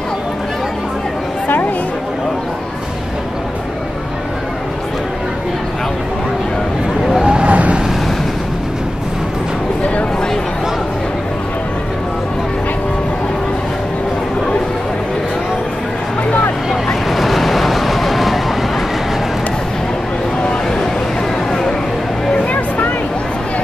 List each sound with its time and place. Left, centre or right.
7.2 s vehicle: right
17.1 s vehicle: centre